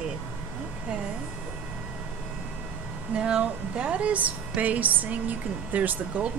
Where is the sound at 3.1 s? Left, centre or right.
Right.